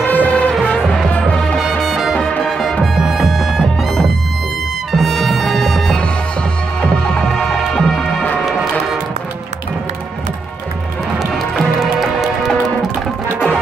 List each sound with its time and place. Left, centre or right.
0.0 s music: left
0.7 s music: centre
1.6 s music: centre
6.8 s music: centre
11.3 s music: centre